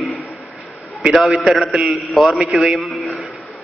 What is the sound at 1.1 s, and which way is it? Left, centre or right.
A man's voice, centre.